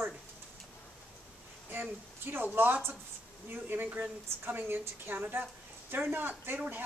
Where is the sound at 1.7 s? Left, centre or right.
Right.